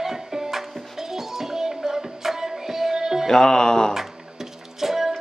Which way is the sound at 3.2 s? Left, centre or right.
Left.